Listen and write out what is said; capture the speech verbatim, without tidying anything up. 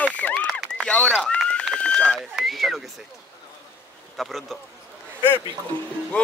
Y ahora, escuchá, eh, escuchá lo que es esto. ¿Está pronto? Épico.